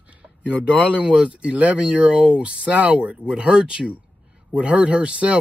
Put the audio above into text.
You know, Darlynn was 11-year-old soured, would hurt you, would hurt herself.